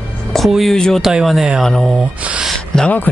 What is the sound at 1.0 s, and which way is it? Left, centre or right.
Speech, centre.